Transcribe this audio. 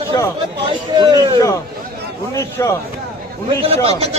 1900, 1900, 1900।